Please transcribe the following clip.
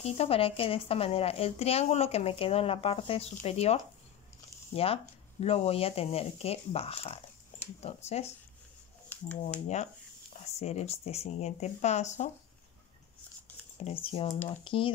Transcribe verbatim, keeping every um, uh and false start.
Para que de esta manera el triángulo que me quedó en la parte superior ya lo voy a tener que bajar. Entonces voy a hacer este siguiente paso. Presiono aquí.